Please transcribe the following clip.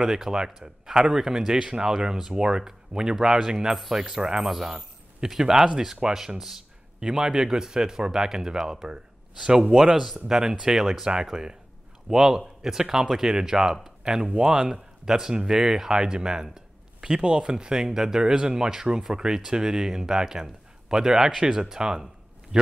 Are they collected? How do recommendation algorithms work when you're browsing Netflix or Amazon? If you've asked these questions, you might be a good fit for a backend developer. So what does that entail exactly? Well, it's a complicated job, and one that's in very high demand. People often think that there isn't much room for creativity in backend, but there actually is a ton.